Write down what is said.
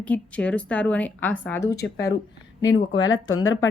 చేరుస్తారు అని ఆ సాధువు చెప్పారు. నేను ఒకవేళ తొందరపడి.